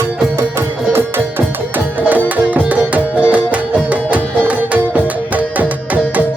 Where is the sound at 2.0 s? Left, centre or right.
Right.